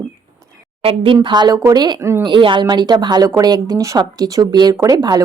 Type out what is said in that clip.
একদিন ভালো করে এই আলমারিটা ভালো করে একদিন সব কিছু বের করে ভালো।